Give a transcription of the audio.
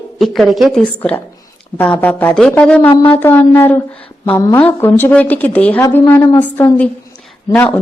ఇక్కడికే తీసుకురా. బాబా పదే పదే మమ్మాతో అన్నారు, మమ్మ కుంజుబేటికి దేహాభిమానం వస్తుంది. నా.